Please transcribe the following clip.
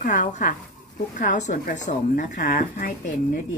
เคล้าค่ะคลุกเคล้าส่วนผสมนะคะ ให้เป็นเนื้อเดียว